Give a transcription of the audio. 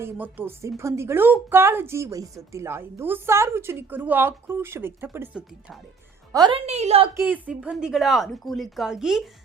ಮತ್ತು ಸಿಬ್ಬಂದಿಗಳು ಕಾಳಜಿ ವಹಿಸುತ್ತಿಲ್ಲ ಎಂದು ಸಾರ್ವಜನಿಕರು ಆಕ್ರೋಶ ವ್ಯಕ್ತಪಡಿಸುತ್ತಿದ್ದಾರೆ. ಅರಣ್ಯ ಇಲಾಖೆ ಸಿಬ್ಬಂದಿಗಳ ಅನುಕೂಲಕ್ಕಾಗಿ.